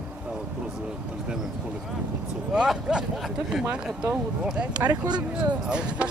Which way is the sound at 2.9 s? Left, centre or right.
Centre.